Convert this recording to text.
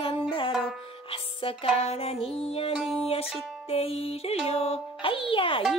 なんだろう。朝からニヤニヤしているよ。はいや。